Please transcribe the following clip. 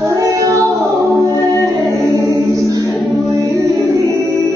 Always.